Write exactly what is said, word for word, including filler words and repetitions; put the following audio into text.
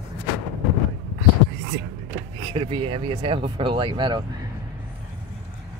It's gonna be heavy as hell for light metal.